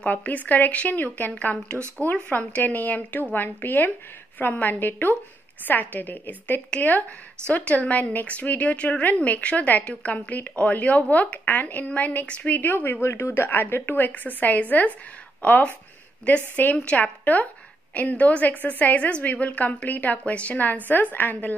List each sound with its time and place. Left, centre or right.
0.0 s a woman's voice: left
13.0 s a woman's voice: left
16.7 s a woman's voice: left